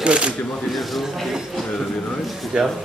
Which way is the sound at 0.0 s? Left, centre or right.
Right.